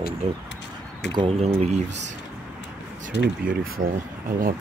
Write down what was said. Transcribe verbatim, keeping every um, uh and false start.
The, the golden leaves. It's really beautiful. I love.